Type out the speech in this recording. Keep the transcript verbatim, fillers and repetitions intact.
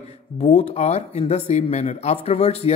Both are in the same manner. Afterwards,